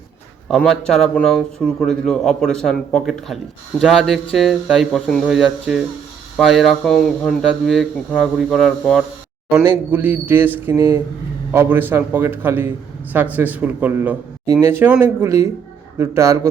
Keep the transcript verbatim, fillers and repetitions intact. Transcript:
আমার চারাপোনাও শুরু করে দিল অপারেশান পকেট খালি। যা দেখছে তাই পছন্দ হয়ে যাচ্ছে। প্রায় এরকম ঘন্টা দুয়েক ঘোরাঘুরি করার পর অনেকগুলি ড্রেস কিনে অপারেশান পকেট খালি সাকসেসফুল করলো। কিনেছে অনেকগুলি, ট্রায়াল।